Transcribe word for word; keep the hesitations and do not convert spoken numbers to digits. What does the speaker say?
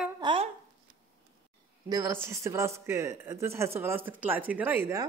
ها دابا تحس براسك تحس براسك طلعتي قريده.